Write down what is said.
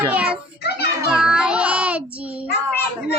S Y G.